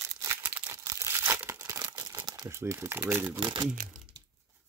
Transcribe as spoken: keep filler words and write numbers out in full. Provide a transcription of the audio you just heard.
Especially if it's a rated rookie.